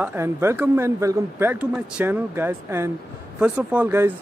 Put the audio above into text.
And welcome and welcome back to my channel, guys. And first of all, guys,